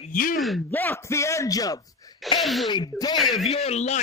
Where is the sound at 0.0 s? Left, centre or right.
Left.